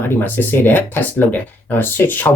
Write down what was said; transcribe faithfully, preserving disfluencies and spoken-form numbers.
အဲ့ဒီမှာစစ်ဆေးတယ် test လုပ်တယ်နော်ခြောက်။